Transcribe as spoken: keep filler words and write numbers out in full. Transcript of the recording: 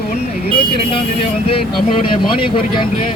ஒன்று இருபத்தி ரெண்டாம் தேதி வந்து நம்மளுடைய மானிய கோரிக்கை அன்று.